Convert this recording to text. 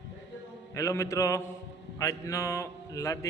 Hello મિત્રો, આજનો લાદી.